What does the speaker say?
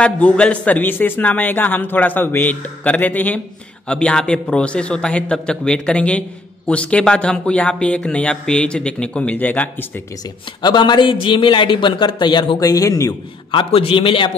बाद Google services नाम आएगा, हम थोड़ा सा वेट कर लेते हैं। अब यहाँ पे प्रोसेस होता है तब तक वेट करेंगे। उसके बाद हमको यहाँ पे एक नया पेज देखने को मिल जाएगा इस तरीके से। अब हमारी जीमेल आईडी बनकर तैयार हो गई है न्यू। आपको जीमेल ऐप।